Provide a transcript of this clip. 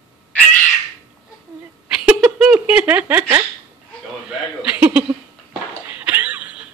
Coming back over.